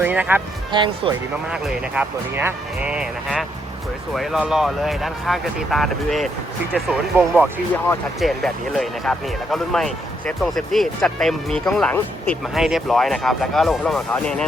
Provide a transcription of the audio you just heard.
ตัวนี้นะครับแห้งสวยดีมากๆเลยนะครับ ตัวนี้นะแหมนะฮะสวยๆหล่อๆเลย ด้านข้างจะตีตา WA 470บ่งบอกชื่อยี่ห้อชัดเจนแบบนี้เลยนะครับนี่แล้วก็รุ่นใหม่เซฟตรง safety จัดเต็มมีกล้องหลังติดมาให้เรียบร้อยนะครับแล้วก็ระบบพัดลมของเขาเนี่ยแน่